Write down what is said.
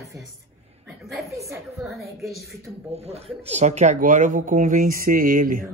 Festa. Mas não vai pensar que eu vou lá na igreja e fico um bobo lá. Só que agora eu vou convencer ele.